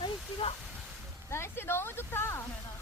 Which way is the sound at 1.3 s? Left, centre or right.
Left.